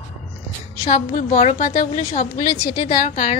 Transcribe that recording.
সবগুলো বড় পাতাগুলো সবগুলো ছেটে দেওয়ার কারণ।